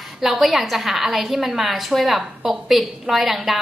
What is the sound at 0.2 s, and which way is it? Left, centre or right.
A woman's voice, centre.